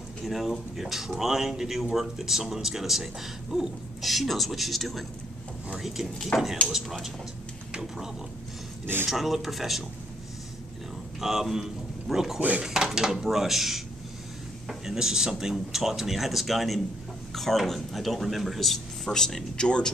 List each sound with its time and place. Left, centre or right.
0.2 s speech: centre
9.1 s speech: centre
11.1 s a man's voice: centre
12.4 s speech: right
12.6 s speech: centre